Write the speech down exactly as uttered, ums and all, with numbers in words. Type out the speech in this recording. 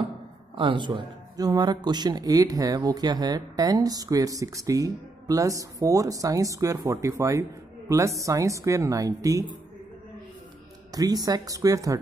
Answer. जो हमारा question eight है वो क्या है, tan square sixty plus four sine square forty five plus sine square ninety three sec square thirty.